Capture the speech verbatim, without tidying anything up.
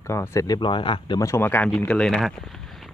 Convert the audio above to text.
ก็เสร็จเรียบร้อยอ่ะเดี๋ยวมาชมอาการบินกันเลยนะฮะ